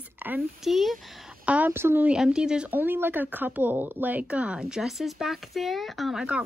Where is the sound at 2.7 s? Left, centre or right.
Right.